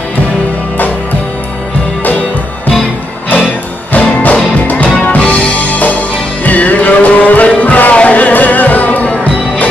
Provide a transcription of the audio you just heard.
You know the crying.